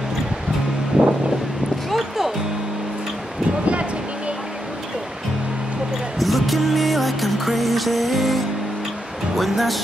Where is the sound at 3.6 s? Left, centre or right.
Right.